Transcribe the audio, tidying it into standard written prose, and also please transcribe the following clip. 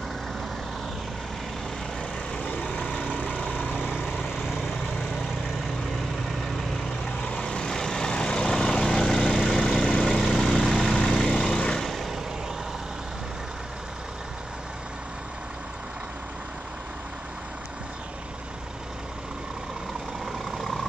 (no speech)